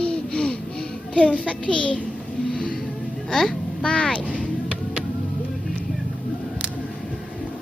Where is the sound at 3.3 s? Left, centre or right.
Centre.